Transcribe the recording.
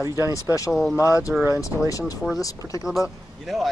Have you done any special mods or installations for this particular boat? You know,